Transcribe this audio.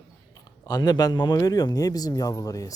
Anne, ben mama veriyorum. Niye bizim yavruları yesin?